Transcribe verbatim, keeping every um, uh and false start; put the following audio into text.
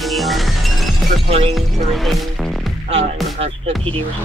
We are reporting everything uh, in regards to P D.